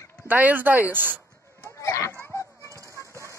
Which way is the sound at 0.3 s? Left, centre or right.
Right.